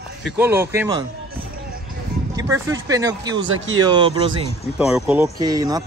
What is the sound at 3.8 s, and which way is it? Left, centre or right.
Speech, centre.